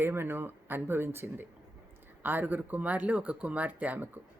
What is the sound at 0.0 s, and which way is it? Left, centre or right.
Speech, right.